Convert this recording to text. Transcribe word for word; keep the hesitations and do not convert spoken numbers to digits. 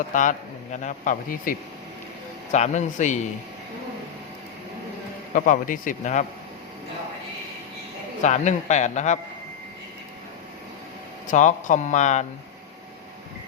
Start เหมือนกันนะครับ ปรับไปที่ สิบ สามหนึ่งสี่ ก็ปรับไปที่ สิบ นะครับ สามหนึ่งแปด นะครับ Torque Command.